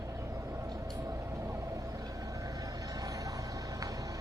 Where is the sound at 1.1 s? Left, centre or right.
Right.